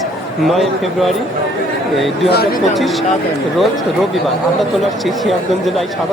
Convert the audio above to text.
9 ফেব্রুয়ারি 2025 রোজ রবিবার আমরা চলে আসছি সিরাজগঞ্জ জেলায়।